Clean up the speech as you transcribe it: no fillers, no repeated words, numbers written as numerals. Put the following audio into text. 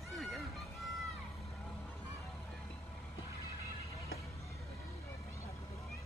Oh my God.